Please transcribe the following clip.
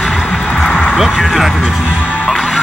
Oh, good activation.